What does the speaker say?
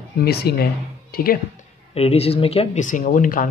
Missing है, ठीक है, रेडियस इसमें क्या मिसिंग है, वो निकालना।